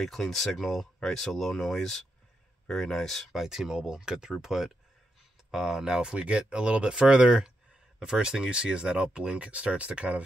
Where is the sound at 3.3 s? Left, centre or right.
Centre.